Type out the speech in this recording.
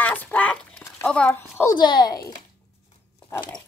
Last pack of our whole day. Okay.